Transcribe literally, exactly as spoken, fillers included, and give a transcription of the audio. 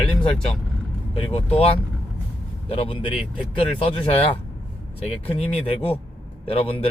알림 설정, 그리고 또한 여러분들이 댓글을 써주셔야 제게 큰 힘이 되고 여러분들.